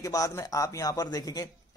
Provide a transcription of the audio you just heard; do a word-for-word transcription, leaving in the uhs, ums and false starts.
के बाद में आप यहाँ पर देखेंगे।